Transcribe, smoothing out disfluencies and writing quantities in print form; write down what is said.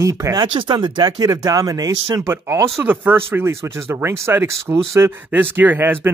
Knee pad. Not just on the Decade of Domination, but also the first release, which is the ringside exclusive. This gear has been